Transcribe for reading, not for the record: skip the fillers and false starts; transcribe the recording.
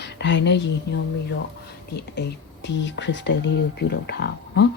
ဒါတွေနဲ့ရည်ညွှန်းပြီးတော့ဒီ crystal လေးတွေကိုပြုလုပ်ထားပါတော့။